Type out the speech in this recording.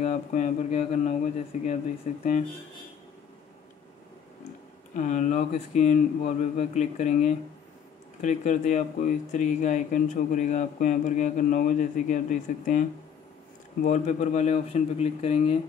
आपको यहाँ पर क्या करना होगा, जैसे कि आप देख सकते हैं lock screen wallpaper click करेंगे। क्लिक करते ही आपको इस तरीके का आइकन शो करेगा। आपको यहाँ पर क्या करना होगा, जैसे कि आप देख सकते हैं वॉलपेपर वाले ऑप्शन पर क्लिक करेंगे।